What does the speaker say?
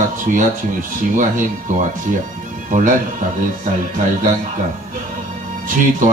喙仔像象仔遐大只，予咱逐家大开眼界。喙大。